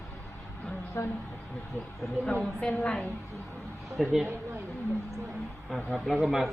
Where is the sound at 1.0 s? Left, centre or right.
Left.